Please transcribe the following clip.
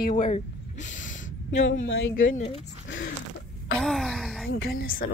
You were. Oh my goodness. Oh my goodness, little.